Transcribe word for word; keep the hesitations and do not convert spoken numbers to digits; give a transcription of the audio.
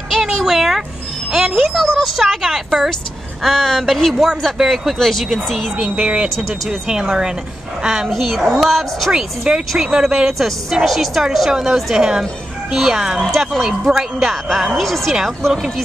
Anywhere. And he's a little shy guy at first, um, but he warms up very quickly. As you can see, he's being very attentive to his handler, and um, he loves treats. He's very treat motivated, so as soon as she started showing those to him, he um, definitely brightened up. Um, he's just, you know, a little confused.